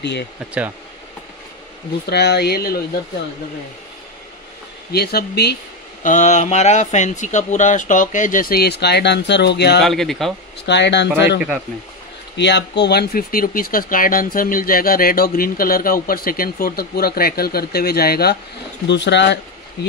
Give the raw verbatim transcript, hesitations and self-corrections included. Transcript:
है। अच्छा। दूसरा ये ले लो, इधर से इधर है। ये सब भी आ, हमारा फैंसी का पूरा स्टॉक है। जैसे ये स्काई डांसर हो गया, निकाल के दिखाओ। स्काई डांसर के साथ में। ये आपको one fifty rupees का स्काई डांसर मिल जाएगा, रेड और ग्रीन कलर का, ऊपर सेकंड फ्लोर तक पूरा क्रैकल करते हुए जाएगा। दूसरा।